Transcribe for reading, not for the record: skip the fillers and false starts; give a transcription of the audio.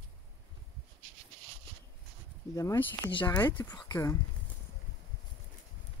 Évidemment, il suffit que j'arrête pour que...